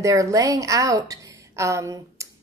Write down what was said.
They're laying out.